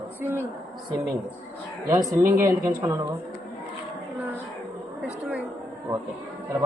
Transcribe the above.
Swimming. Swimming. ఏం స్విమ్మింగే ఎందుకు ఎంచుకున్నావు నువ్వు? ఇష్టమైంది. ఓకే.